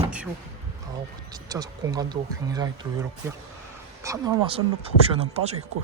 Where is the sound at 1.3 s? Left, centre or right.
Centre.